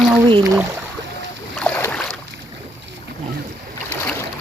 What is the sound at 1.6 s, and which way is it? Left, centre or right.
Boat, centre.